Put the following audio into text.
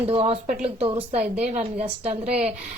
ಹಾಸ್ಪಿಟ್ಲಿಗೆ ತೋರಿಸ್ತಾ ಇದ್ದೆ. ನನಗೆ ಅಷ್ಟಂದರೆ.